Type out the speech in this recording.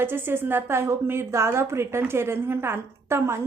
Purchase చేసిన తర్వాత I hope మీరు దాదాపు రిటర్న్ చేయరు, ఎందుకంటే అంత మంచి.